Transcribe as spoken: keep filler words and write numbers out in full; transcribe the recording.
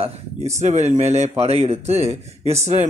இஸ்ரவேலின் மேலே படையெடுத்து இஸ்ரவேல்.